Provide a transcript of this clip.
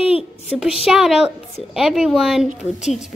Super shout out to everyone who teach me.